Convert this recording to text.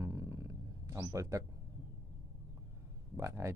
អំពិលទឹកបាទហើយ។